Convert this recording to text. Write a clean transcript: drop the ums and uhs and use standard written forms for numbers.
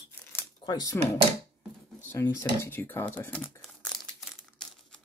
Quite small. It's only 72 cards, I think.